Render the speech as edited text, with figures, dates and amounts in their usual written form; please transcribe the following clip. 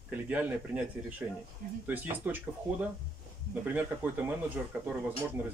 Коллегиальное принятие решений. То есть есть точка входа, например, какой-то менеджер, который, возможно,